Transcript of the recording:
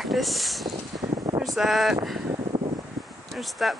Cactus. There's that. There's that.